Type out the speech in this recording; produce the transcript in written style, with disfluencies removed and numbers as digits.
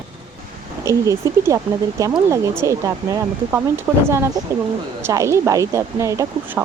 এই রেসিপিটি আপনাদের কেমন লেগেছে এটা আপনারা আমাকে কমেন্ট করে জানাবেন এবং চাইলেই বাড়িতে আপনারা এটা খুব।